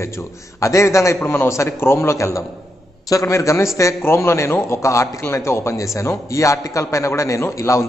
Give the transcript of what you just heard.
అదేవిధంగా ఇప్పుడు మనం ఒకసారి క్రోమ్లోకి వెళ్దాం. సో ఇక్కడ మీరు గమనిస్తే క్రోమ్లో నేను ఒక ఆర్టికల్ అయితే ఓపెన్ చేశాను. ఈ ఆర్టికల్ పైన కూడా నేను ఇలా.